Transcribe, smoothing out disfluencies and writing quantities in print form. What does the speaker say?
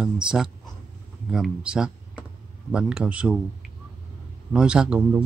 Thân sắt, gầm sắt, bánh cao su. Nói sắt cũng đúng.